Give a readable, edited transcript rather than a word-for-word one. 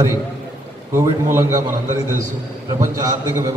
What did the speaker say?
మరి కోవిడ్ మూలంగా మనందరికీ తెలుసు, ప్రపంచ ఆర్థిక వ్యవస్థ.